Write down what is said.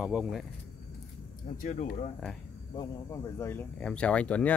Bông đấy. Còn chưa đủ đâu. Đây. Bông nó còn phải dày lên. Em chào anh Tuấn nhá.